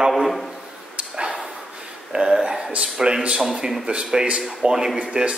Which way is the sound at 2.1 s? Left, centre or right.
Centre.